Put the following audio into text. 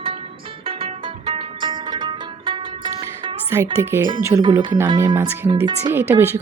Side থেকে ঝোলগুলোকে নামিয়ে মাঝখানে দিচ্ছি। এটা বেশি।